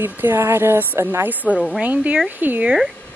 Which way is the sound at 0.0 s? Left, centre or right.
Right.